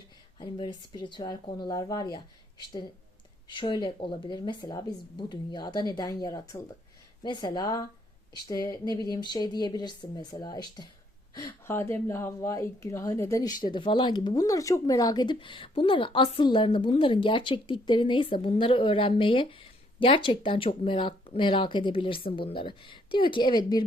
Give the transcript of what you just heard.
Hani böyle spiritüel konular var ya, işte şöyle olabilir. Mesela biz bu dünyada neden yaratıldık? Mesela işte ne bileyim şey diyebilirsin mesela işte Adem'le Havva ilk günahı neden işledi falan gibi. Bunları çok merak edip bunların asıllarını, bunların gerçeklikleri neyse bunları öğrenmeye gerçekten çok merak edebilirsin bunları. Diyor ki evet bir